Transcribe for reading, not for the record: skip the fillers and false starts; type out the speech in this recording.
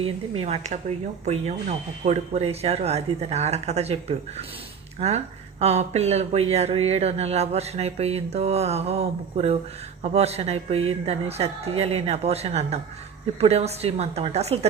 పోయింది, మేము అట్లా పోయాం, ఒక కోడి కూర వేసారు, అది ఇది ఆడ కథ చెప్పావు. పిల్లలు పోయారు, 7వ నెల అబార్షన్ అయిపోయిందో, ముగ్గురు అబార్షన్ అయిపోయింది అనేసి అది తీయలేని అబార్షన్ అన్నాం. ఇప్పుడేమో శ్రీమంతం అంటే అసలు.